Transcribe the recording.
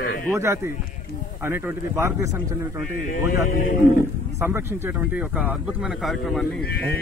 గోజాతి అనేటువంటిది భారతదేశానికి చెందినటువంటి గోజాతిని సంరక్షించేటువంటి ఒక అద్భుతమైన కార్యక్రమాన్ని.